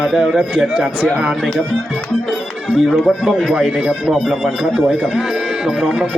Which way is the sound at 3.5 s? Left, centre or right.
Centre.